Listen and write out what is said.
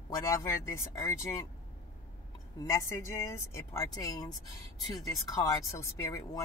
Whatever this urgent message is, it pertains to this card. So Spirit